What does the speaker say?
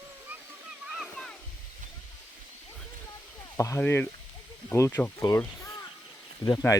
পাহাড়ের গোল চক্কর যদি আপনি।